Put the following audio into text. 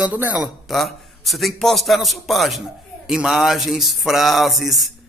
Nela, tá? Você tem que postar na sua página imagens, frases.